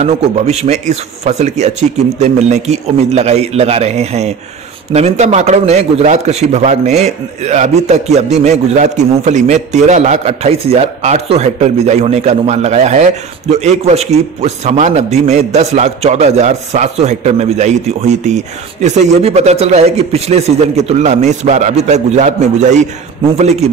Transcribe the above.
को भविष्य में इस फसल की अच्छी कीमतें मिलने की उम्मीद लगा रहे हैं। नवीनतम आंकड़ों ने गुजरात कृषि विभाग ने अभी तक की अवधि में गुजरात की मूंगफली में 13,28,800 हेक्टेयर बिजाई होने का अनुमान लगाया है, जो एक वर्ष की समान अवधि में 10,14,700 हेक्टेयर में बिजाई हुई थी। इससे यह भी पता चल रहा है कि पिछले सीजन की तुलना में इस बार अभी तक गुजरात में बिजाई मूंगफली की।